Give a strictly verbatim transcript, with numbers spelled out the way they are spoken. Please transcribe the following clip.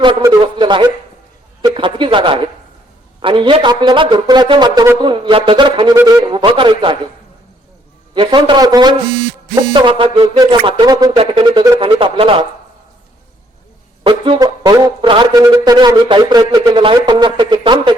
प्लॉटमध्ये वसलेला आहे, ते खाजगी जागा आहे आणि एक आपल्याला घरकुलाच्या माध्यमातून या दगडखानीमध्ये उभं करायचं आहे. यशवंतराव चव्हाण मुक्त वसाहत योजनेच्या माध्यमातून त्या ठिकाणी दगडखानीत आपल्याला बच्चू भाऊ प्रहारच्या निमित्ताने आम्ही काही प्रयत्न केलेला आहे. पन्नास टक्के काम त्या.